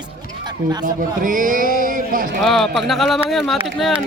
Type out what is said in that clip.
To number 3. Basket. Ah, pag nakalamang yan, matik na yan.